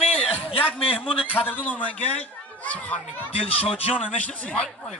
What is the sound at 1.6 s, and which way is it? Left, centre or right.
A man's voice, left.